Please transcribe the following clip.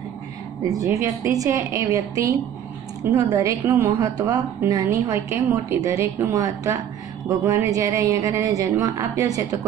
જે વ્યક્તિ છે એ વ્યક્તિનું દરેકનું મહત્ત્વ, નાની હોય કે મોટી, દરેકનું મહત્ત્વ. ભગવાને જ્યારે અહીંયા આગળ એને જન્મ આપ્યો છે તો.